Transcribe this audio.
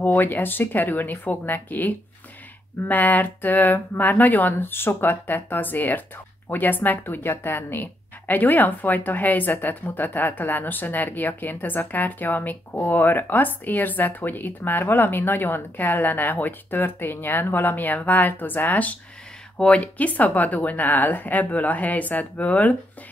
Hogy ez sikerülni fog neki, mert már nagyon sokat tett azért, hogy ezt meg tudja tenni. Egy olyan fajta helyzetet mutat általános energiaként ez a kártya, amikor azt érzed, hogy itt már valami nagyon kellene, hogy történjen, valamilyen változás, hogy kiszabadulnál ebből a helyzetből.